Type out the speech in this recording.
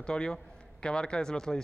Que abarca desde lo tradicional.